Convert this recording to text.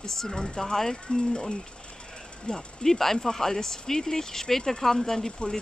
Bisschen unterhalten und ja, blieb einfach alles friedlich. Später kam dann die Polizei.